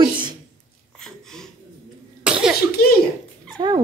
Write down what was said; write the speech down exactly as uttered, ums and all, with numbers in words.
Chiquinha. Saúde.